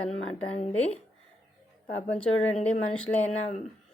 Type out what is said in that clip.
అనమాట అండి. పాపం చూడండి, మనుషులైనా.